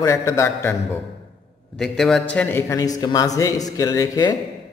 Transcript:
একটা দাগ টানবো। দেখতে পাচ্ছেন এখানে মাঝে স্কেল রেখে।